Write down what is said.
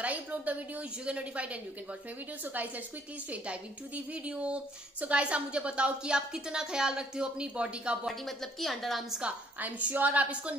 I upload the video, you get notified and you can watch my video. So guys, let's quickly straight dive into the video. So guys, आप मुझे बताओ कि आप कितना ख्याल रखते हो अपनी बॉडी का, बॉडी मतलब कि अंडर आर्म्स का। I am sure आप इसको